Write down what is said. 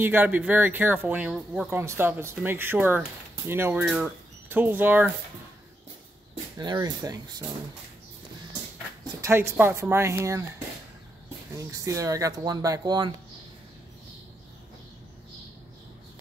You got to be very careful when you work on stuff, is to make sure you know where your tools are and everything. So it's a tight spot for my hand, and you can see there I got the one back on.